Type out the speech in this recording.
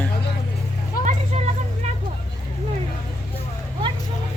150 લગન રાખો.